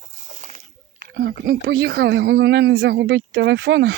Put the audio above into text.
Так, ну поїхали. Головне не загубити телефона.